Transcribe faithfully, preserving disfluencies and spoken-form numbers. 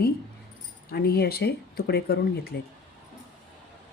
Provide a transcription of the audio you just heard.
आणि हे असे तुकडे करून घेतले.